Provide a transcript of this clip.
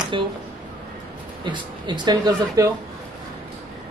हो, एक्सटेंड कर सकते हो।